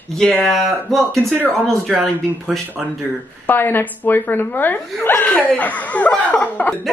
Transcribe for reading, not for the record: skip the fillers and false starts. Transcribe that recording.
Yeah, well, consider almost drowning being pushed under. By an ex-boyfriend of mine. Okay, wow.